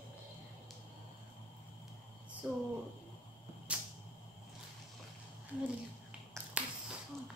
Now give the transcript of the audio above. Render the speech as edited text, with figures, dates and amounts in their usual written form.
So I will.